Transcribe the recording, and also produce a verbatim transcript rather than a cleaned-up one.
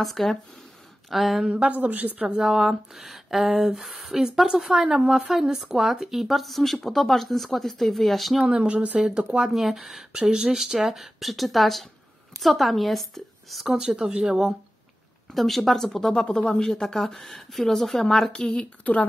Maskę. Bardzo dobrze się sprawdzała. Jest bardzo fajna, ma fajny skład i bardzo mi się podoba, że ten skład jest tutaj wyjaśniony. Możemy sobie dokładnie, przejrzyście przeczytać, co tam jest, skąd się to wzięło. To mi się bardzo podoba. Podoba mi się taka filozofia marki, która